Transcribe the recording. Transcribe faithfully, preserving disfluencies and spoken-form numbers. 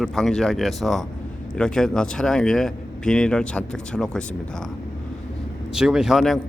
방지하기 위해서 이렇게 차량 위에 비닐을 잔뜩 쳐놓고 있습니다. 지금 현행.